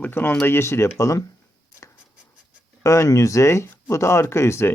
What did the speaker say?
Bakın onu da yeşil yapalım. Ön yüzey, bu da arka yüzey.